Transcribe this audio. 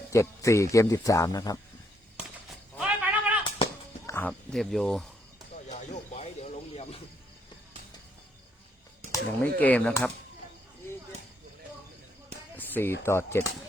7-4เกม13นะครับ ครับเทพโย ยังไม่เกมนะครับ 4-7